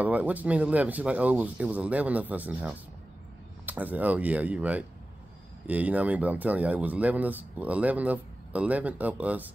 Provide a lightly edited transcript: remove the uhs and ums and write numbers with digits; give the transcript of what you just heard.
Like, what do you mean 11? She's like, oh, it was 11 of us in the house. I said, oh, yeah, you're right. Yeah, you know what I mean? But I'm telling you, it was 11 of us.